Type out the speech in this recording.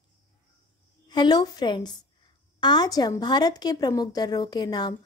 Hello friends, आज हम भारत के प्रमुख दर्रों के नाम।